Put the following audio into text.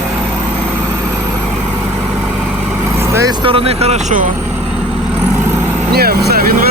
З тієї сторони хорошо. Ні, все, він.